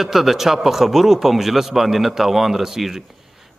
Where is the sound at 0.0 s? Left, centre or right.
Centre.